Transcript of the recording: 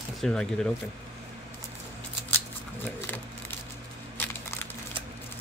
As soon as I get it open. There we go.